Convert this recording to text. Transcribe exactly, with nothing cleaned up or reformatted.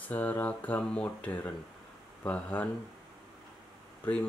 Seragam modern, bahan.